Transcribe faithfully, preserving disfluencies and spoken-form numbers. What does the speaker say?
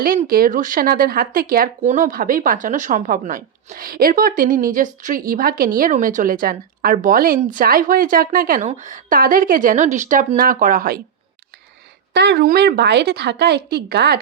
বার্লিনকে রুশ সেনাদের হাত থেকে আর কোনোভাবেই বাঁচানো সম্ভব নয়। এরপর তিনি নিজের স্ত্রী ইভাকে নিয়ে রুমে চলে যান আর বলেন, যাই হয়ে যাক না কেন তাদেরকে যেন ডিস্টার্ব না করা হয়। তার রুমের বাইরে থাকা একটি গার্ড।